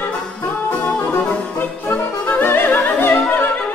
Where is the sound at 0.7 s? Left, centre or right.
Left.